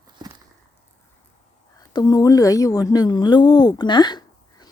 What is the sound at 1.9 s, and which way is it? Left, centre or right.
Speech, centre.